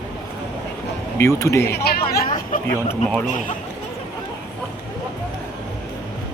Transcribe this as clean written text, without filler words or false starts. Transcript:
Build today, beyond tomorrow.